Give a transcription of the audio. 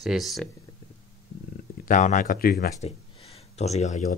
Siis tää on aika tyhmästi tosiaan jo.